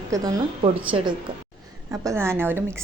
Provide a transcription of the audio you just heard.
ഇതൊന്ന് പൊടിച്ചെടുക്കാം. അപ്പോൾ ഞാൻ ഒരു.